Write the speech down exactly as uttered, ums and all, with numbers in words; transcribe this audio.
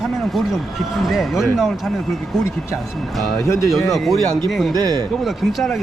참외는 골이 좀 깊은데 요즘 네. 나오는 참외는 그렇게 골이 깊지 않습니다. 아, 현재 여기가 골이 예, 예, 안 깊은데 예. 그거보다 금싸라기.